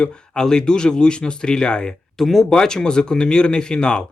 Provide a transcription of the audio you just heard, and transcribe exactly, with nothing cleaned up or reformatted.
але й дуже влучно стріляє. Тому бачимо закономірний фінал.